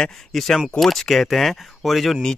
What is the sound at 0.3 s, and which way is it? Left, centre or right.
Speech, centre.